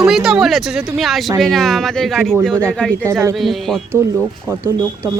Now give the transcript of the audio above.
তুমি তো বলেছো যে তুমি আসবে না আমাদের গাড়িতে, ওদের গাড়িতে যাবে। এখানে কত লোক, কত লোক। তোমরা।